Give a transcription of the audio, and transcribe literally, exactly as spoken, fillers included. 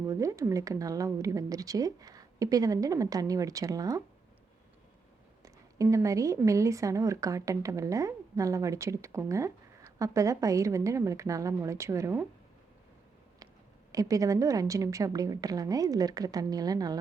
போது நம்மளுக்கு நல்லா ஊறி வந்துருச்சு. இப்போ இதை வந்து நம்ம தண்ணி வடிச்சிடலாம். இந்த மாதிரி மெல்லிசான ஒரு காட்டன் டவலில் நல்லா வடித்து எடுத்துக்கோங்க. அப்போ தான் பயிர் வந்து நம்மளுக்கு நல்லா முளைச்சி வரும். இப்போ இதை வந்து ஒரு அஞ்சு நிமிஷம் அப்படியே விட்டுறலாங்க. இதில் இருக்கிற தண்ணியெல்லாம் நல்லா